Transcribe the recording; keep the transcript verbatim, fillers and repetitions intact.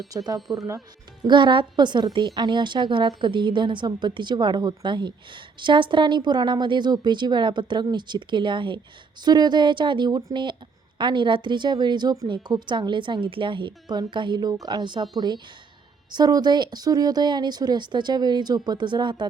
स्वच्छता पूर्ण घरात पसरते आणि अशा घरात कधीही धनसंपत्तीची वाढ होत नाही. शास्त्र आणि पुराणामध्ये झोपेची वेळापत्रक निश्चित केले आहे. सूर्योदयाच्या आधी उठणे आणि रात्रीच्या वेळी झोपणे खूप चांगले सांगितले आहे. पण काही लोक आळसापुढे सर्वोदय सूर्योदय आणि सूर्यास्ताच्या वेळी झोपतच राहतात.